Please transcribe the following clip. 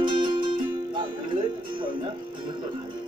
Bạn lưới.